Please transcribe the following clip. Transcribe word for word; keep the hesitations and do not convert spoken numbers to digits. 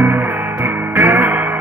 (no speech)